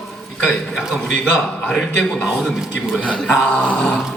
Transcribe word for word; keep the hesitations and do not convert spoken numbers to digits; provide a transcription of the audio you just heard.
그러니까 약간 우리가 알을 깨고 나오는 느낌으로 해야 돼. 아.